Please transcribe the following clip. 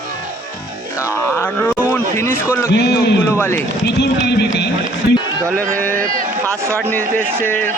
দারুণ ফিনিশ করলো কিন্তু গ্লোবালি। প্রথম টাইব্রেকার। দলের হয়ে ফার্স্ট শট নিতে এসছে।